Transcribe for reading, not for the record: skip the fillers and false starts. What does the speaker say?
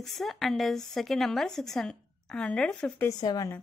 And second number 657.